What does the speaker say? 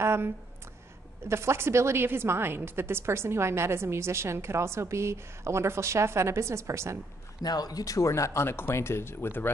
the flexibility of his mind, that this person who I met as a musician could also be a wonderful chef and a business person. Now, you two are not unacquainted with the